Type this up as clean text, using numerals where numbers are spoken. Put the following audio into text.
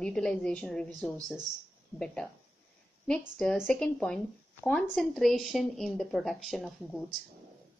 Utilization of resources better. Next, second point, concentration in the production of goods.